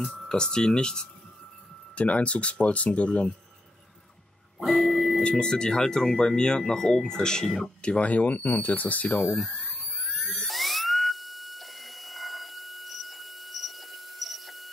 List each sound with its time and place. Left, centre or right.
0.3 s speech: centre
4.6 s a sound: centre
5.2 s speech: centre
7.8 s speech: centre
8.1 s speech: left
9.9 s dental drill: centre